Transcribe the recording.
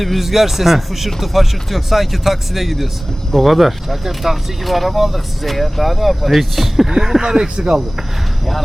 Rüzgar sesi, fışırtı faşırtı yok. Sanki takside gidiyorsun. O kadar. Zaten taksi gibi araba aldık size ya. Daha ne yapalım? Hiç. Niye bunlar eksik aldı?